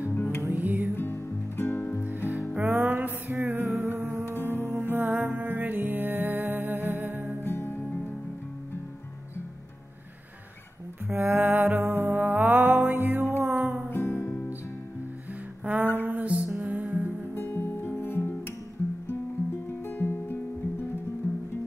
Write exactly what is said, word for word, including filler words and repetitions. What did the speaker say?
Will you run through my meridian? I'm proud of all you want. I'm listening.